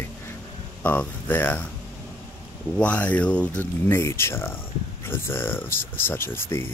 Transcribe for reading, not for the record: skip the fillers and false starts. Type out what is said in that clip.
of their wild nature preserves such as these.